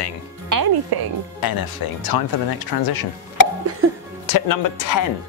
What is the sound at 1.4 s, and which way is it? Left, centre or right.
Speech, left.